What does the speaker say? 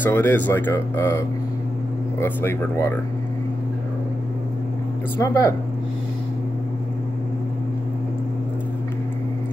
So it is like a flavored water. It's not bad.